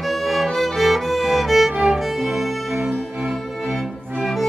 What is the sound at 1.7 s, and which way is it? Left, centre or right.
Music, centre.